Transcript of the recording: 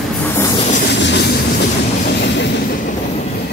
(no speech)